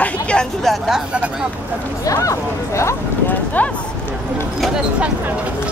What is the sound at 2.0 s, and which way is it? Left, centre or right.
Speech, left.